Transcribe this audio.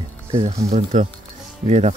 그래서 한 번 더 위에다.